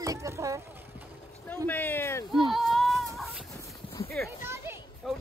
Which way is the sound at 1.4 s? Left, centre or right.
Centre.